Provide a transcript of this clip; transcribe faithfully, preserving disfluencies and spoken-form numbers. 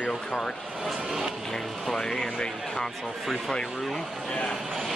Kart gameplay in the console free play room.